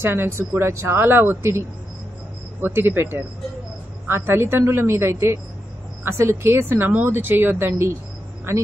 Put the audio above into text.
Channels కూడా చాలా ఒత్తిడి పెట్టారు. ఆ తల్లిదండ్రుల మీద అయితే అసలు కేసు నమోదు చేయొద్దండి అని.